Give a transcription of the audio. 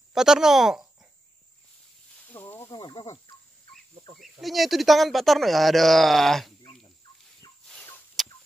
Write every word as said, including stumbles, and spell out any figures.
Pak Tarno. Ininya itu di tangan Pak Tarno ya ada.